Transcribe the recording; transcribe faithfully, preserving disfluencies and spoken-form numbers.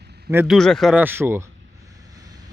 Не дуже хорошо.